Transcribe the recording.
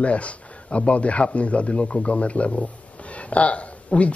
Less about the happenings at the local government level. With